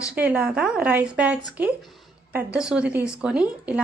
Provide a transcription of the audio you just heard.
ఇలాగా రైస్ బ్యాగ్స్కి పెద్ద సూది తీసుకొని ఇలా.